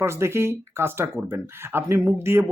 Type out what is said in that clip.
দেখেই কাজটা করবেন। আপনি মুখ দিয়ে।